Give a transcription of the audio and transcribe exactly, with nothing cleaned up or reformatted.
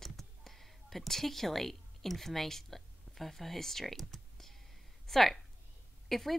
particularly information for, for history. So, if we